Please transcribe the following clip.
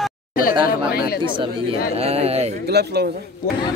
हमार नाती सब ये है।